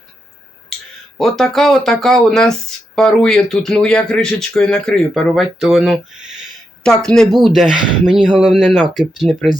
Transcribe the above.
Отака у нас парує тут. Ну, я кришечкою накрию, парувати то воно так не буде. Мені головне накип не.